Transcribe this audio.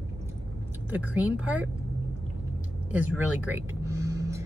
The cream part is really great.